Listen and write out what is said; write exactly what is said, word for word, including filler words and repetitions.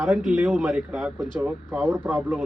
Current లేవు మరి ఇక్కడ కొంచెం పవర్ ప్రాబ్లం.